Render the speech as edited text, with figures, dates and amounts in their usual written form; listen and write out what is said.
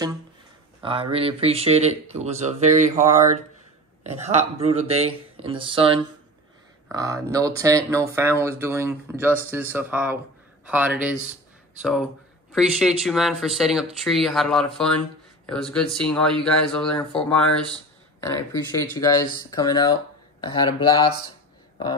I really appreciate it. It was a very hard and hot, brutal day in the sun. No tent, no fan was doing justice of how hot it is. So appreciate you, man, for setting up the tree. I had a lot of fun. It was good seeing all you guys over there in Fort Myers, and I appreciate you guys coming out. I had a blast.